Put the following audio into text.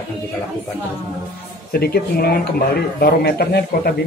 Akan kita lakukan terus-menerus. Sedikit pengulangan kembali, barometernya di Kota Bima.